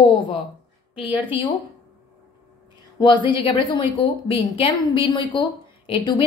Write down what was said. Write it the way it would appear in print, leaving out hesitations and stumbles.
Over. Clear થયું? વોઝની જગ્યાએ આપણે શું મૂક્યું? બીન. કેમ બીન મૂક્યું? એ ટુ બી.